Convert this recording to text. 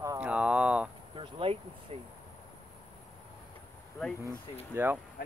There's latency. Latency. Yep.